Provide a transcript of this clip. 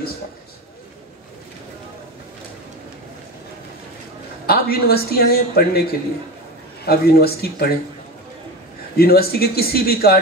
आप यूनिवर्सिटी आए हैं पढ़ने के लिए, आप यूनिवर्सिटी पढ़ें। यूनिवर्सिटी के किसी भी कार्ड।